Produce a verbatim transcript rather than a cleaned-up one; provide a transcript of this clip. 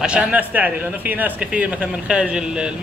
عشان الناس تعرف، لأنه في ناس كثير مثلا من خارج.